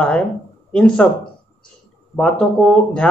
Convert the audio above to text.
है। इन सब बातों को ध्यान।